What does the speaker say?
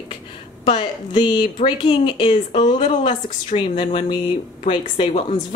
But the breaking is a little less extreme than when we break, say, Wilton's.